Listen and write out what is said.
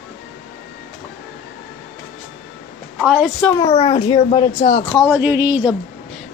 It's somewhere around here, but it's Call of Duty, the